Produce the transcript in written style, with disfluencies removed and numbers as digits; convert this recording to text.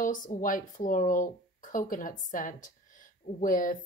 White floral coconut scent with